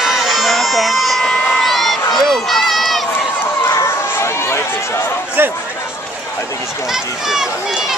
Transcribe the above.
No, that's all right. Yo. All right, Blake is out. Sit. I think he's going deep here, Bill.